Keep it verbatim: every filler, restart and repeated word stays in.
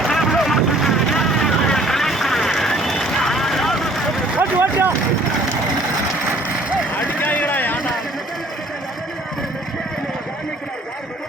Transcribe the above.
ஓட்டு ஓட்டு. அடிக்காதீங்கடா, ஏன்டா?